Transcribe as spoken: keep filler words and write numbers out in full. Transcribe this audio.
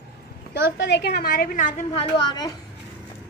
दोस्तों देखें हमारे भी नाजिम भालू आ गए।